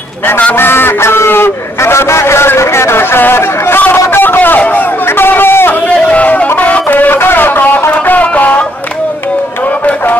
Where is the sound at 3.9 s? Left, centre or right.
Left.